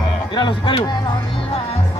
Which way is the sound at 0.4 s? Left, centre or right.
Left.